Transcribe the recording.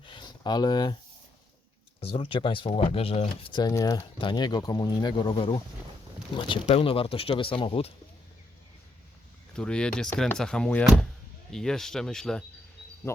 Ale zwróćcie Państwo uwagę, że w cenie taniego komunijnego roweru macie pełnowartościowy samochód, który jedzie, skręca, hamuje i jeszcze myślę, no.